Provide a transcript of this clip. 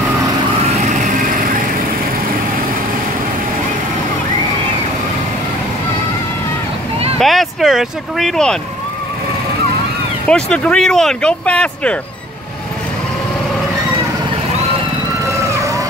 Faster, it's the green one. Push the green one, go faster.